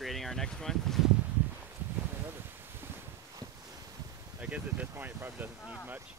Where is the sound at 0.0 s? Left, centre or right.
Centre.